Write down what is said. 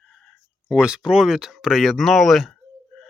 Ось провід, приєднали.